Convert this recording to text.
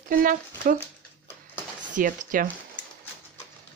К сетке.